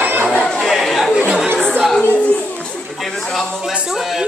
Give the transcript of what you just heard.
Okay, I think we can start. Okay, Mr. Humble, let's.